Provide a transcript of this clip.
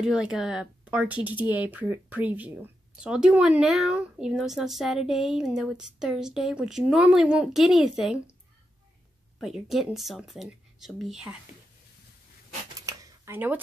Do like a RTTA preview. So I'll do one now, even though it's not Saturday, even though it's Thursday, which you normally won't get anything, but you're getting something, so be happy. I know it's